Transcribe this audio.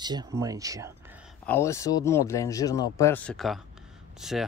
Менші. Але все одно для інжирного персика це.